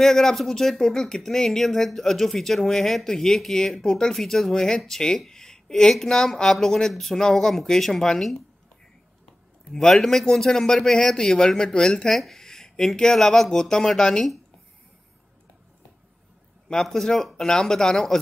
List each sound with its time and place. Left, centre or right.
0.0 s speech: centre
9.8 s speech: centre
12.1 s speech: centre
16.8 s speech: centre